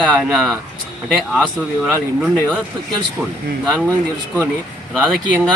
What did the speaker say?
ఆయన అంటే ఆస్తు వివరాలు ఎన్ని ఉన్నాయో తెలుసుకోండి. దాని గురించి తెలుసుకొని రాజకీయంగా.